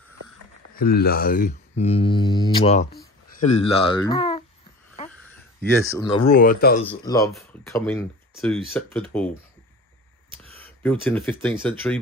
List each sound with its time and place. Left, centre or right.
0.7 s speech: left
5.6 s speech: centre
6.3 s speech: left
6.9 s speech: centre
10.3 s a sound: centre
10.8 s speech: centre